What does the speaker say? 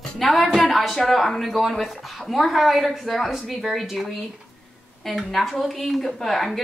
Now that I've done eyeshadow, I'm gonna go in with more highlighter because I want this to be very dewy and natural looking, but I'm